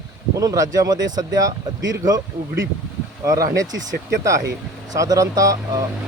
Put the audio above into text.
म्हणून राज्यामध्ये सध्या दीर्घ उघडीप राहण्याची शक्यता आहे. साधारणतः.